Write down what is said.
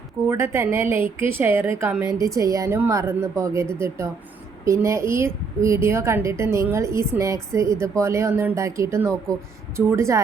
കൂടെ തന്നെ like, share, comment ചെയ്യാനും മറന്നു പോകരുത് കേട്ടോ. പിന്നെ ഈ വീഡിയോ കണ്ടിട്ട് നിങ്ങൾ ഈ സ്നാക്സ് ഇതുപോലെ ഒന്ന് ഉണ്ടാക്കിയിട്ട് നോക്കൂ. ചൂട്.